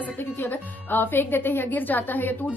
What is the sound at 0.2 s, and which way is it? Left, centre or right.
A woman's voice, left.